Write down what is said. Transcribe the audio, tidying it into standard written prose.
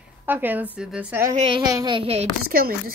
Okay, let's do this. Hey, hey, hey, hey, just kill me. Just.